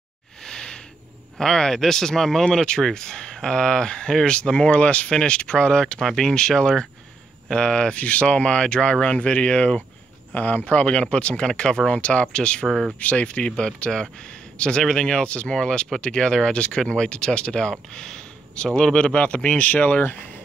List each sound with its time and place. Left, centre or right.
0.4 s a sound: centre
1.4 s speech: centre
5.9 s speech: centre
12.6 s speech: centre
13.0 s speech: left